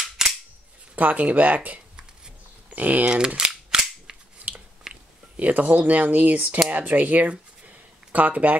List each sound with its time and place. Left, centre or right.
0.2 s cap gun: centre
0.9 s speech: right
3.3 s cap gun: centre
4.4 s chewing: right
5.4 s speech: right